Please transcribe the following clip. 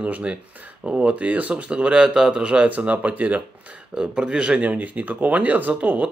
нужны. Вот. И, собственно говоря, это отражается на потерях. Продвижения у них никакого нет, зато вот.